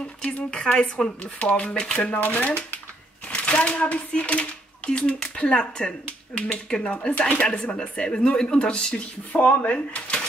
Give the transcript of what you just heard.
Diesen kreisrunden Formen mitgenommen. Dann habe ich sie in diesen Platten mitgenommen. Das ist eigentlich alles immer dasselbe, nur in unterschiedlichen Formen.